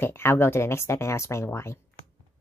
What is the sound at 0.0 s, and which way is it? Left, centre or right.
Speech, left.